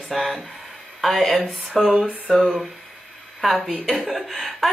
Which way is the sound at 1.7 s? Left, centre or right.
Centre.